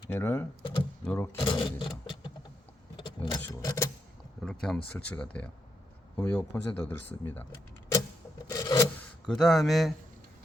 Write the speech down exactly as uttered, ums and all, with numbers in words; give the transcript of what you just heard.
얘를 요렇게 하면 되죠. 이런 식으로 이렇게 하면 설치가 돼요. 그럼 요 콘센트 그대로 씁니다. 그 다음에.